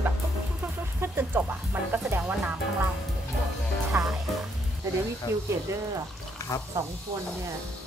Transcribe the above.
แบบปุ๊บปุ๊บปุ๊บปุ๊บจนจบอ่ะมันก็แสดงว่าน้ำข้างล่างหมดแล้วใช่ค่ะ แต่เดี๋ยวมีคิว grader ครับ สองคนเนี่ย